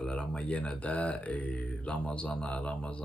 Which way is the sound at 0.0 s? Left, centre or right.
Left.